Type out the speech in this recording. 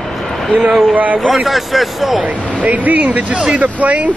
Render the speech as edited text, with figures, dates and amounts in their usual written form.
You know, what I said so. Hey, Dean, did you see the plane?